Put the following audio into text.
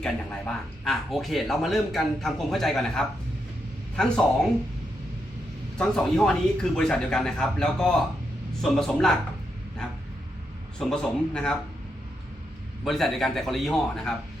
กันอย่างไรบ้าง อ่ะโอเค เรามาเริ่มกันทำความเข้าใจก่อนนะครับ ทั้งสองยี่ห้อนี้คือบริษัทเดียวกันนะครับ แล้วก็ส่วนผสมหลักนะครับ ส่วนผสมนะครับ บริษัทเดียวกันแต่คนละยี่ห้อนะครับ